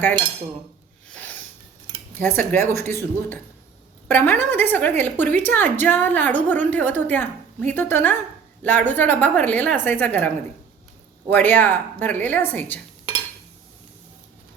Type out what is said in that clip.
काय लागतो, ह्या सगळ्या गोष्टी सुरू होतात. प्रमाणामध्ये सगळं गेलं. पूर्वीच्या आज्या लाडू भरून ठेवत होत्या, माहीत होतं ना? लाडूचा डबा भरलेला असायचा घरामध्ये, वड्या भरलेल्या असायच्या.